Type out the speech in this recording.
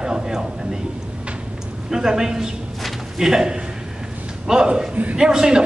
L, L, and E. You know what that means? Yeah. Look, you ever seen the